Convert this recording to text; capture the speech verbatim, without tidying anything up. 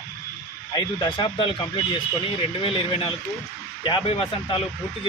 ఐదు దశాబ్దాలు కంప్లీట్ చేసుకొని రెండు వేల ఇరవై నాలుగు యాభై వసంతాలు పూర్తి.